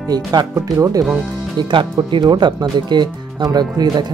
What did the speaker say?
এই কাঠপট্টি রোড, এবং এই কাঠপট্টি রোড আপনাদেরকে আমরা ঘুরিয়ে।